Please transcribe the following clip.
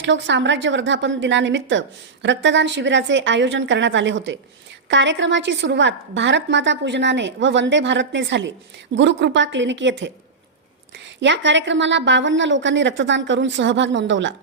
लोक साम्राज्य वर्धापन दिनानिमित्त रक्तदान शिबिराचे आयोजन करण्यात आले होते. कार्यक्रमाची सुरुवात भारत माता पूजनाने व वंदे भारतने झाली. गुरुकृपा क्लिनिक येथे या कार्यक्रमाला 52 लोकांनी रक्तदान करून सहभाग नोंदवला.